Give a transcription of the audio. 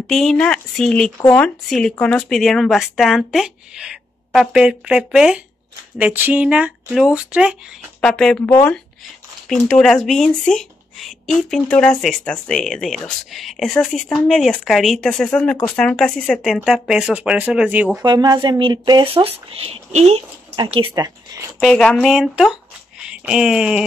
Silicón, silicón nos pidieron bastante, papel crepé de China, lustre, papel bond, pinturas Vinci y pinturas de estas de dedos. Esas sí están medias caritas, esas me costaron casi 70 pesos, por eso les digo, fue más de 1000 pesos. Y aquí está, pegamento.